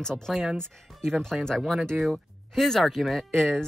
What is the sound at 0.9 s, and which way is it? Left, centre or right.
Music, centre.